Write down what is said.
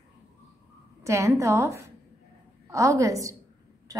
10th of August.